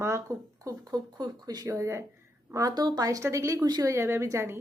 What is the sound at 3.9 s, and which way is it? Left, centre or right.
Speech, right.